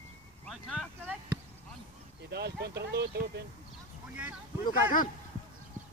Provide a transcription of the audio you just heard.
Ideal, kontrollo topin. Luka, komm.